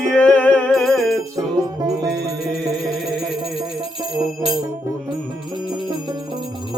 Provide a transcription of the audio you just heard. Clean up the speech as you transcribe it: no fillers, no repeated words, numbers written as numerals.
গিয়েছো ভুলে ওগো বন্ধু।